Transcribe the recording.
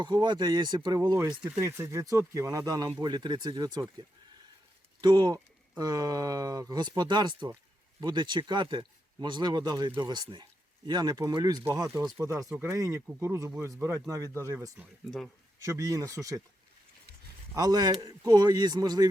Порахувати, якщо при вологості 30%, а на даному полі 30%, то господарство буде чекати, можливо, навіть до весни. Я не помилюсь, багато господарств в Україні кукурузу будуть збирати навіть весною, щоб її не сушити. Але в кого є можливість.